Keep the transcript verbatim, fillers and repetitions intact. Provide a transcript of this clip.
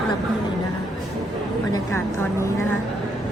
ล็อบบี้นะคะ บรรยากาศตอนนี้นะคะ